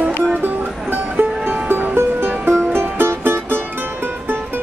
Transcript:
(no speech)